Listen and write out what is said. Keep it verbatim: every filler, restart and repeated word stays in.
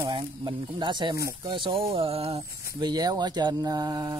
Các bạn, mình cũng đã xem một cái số video ở trên.